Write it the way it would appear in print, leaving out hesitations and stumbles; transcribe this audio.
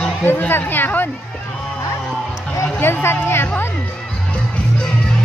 Dân sat nhà hơn. Dân sat nhà hơn.